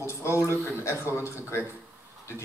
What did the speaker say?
Vrolijk een echoend gekwek. De.